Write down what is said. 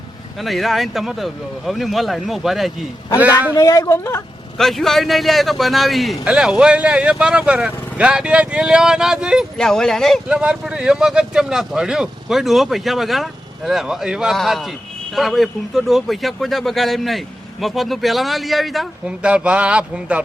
અને હીરા આવીને તમે તો હવની મોલ લાઈનમાં ઉભા રહ્યા છીએ. અને ગાડી નહીં આવી ગોમમાં? કશું આવ્યું નહીં લે, એ તો બનાવી. એટલે હોય, એટલે એ બરોબર હે. ગાડી આવી એ લેવા ના જઈ. એટલે હોય લે નહીં. એટલે મારે પેલું એ મગજ કેમ ના ધોડ્યું? કોઈ ડોહો પૈસા બગાડા? એટલે એ વાત સાચી. એ ફૂમતો ડોહો પૈસા કોઈ જા બગાડે એમ નહીં. મફતનું પેલા ના લઈ આવી તા. ફૂમતાલ ભા, આ ફૂમતાલ.